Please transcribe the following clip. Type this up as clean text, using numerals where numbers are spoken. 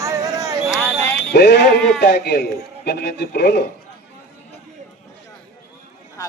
Very good tackle Penuganchiprolu.